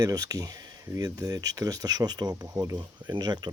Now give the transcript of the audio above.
Від 406-го, походу, інжектор.